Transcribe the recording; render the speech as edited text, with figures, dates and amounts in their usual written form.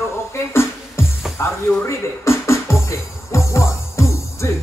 Okay? Are you ready? Okay. 1, 2, 3.